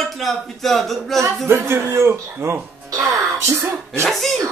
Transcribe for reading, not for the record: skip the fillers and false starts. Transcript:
Là, putain, d'autres places de Del Rio. Non. Qui ça? Vas-y.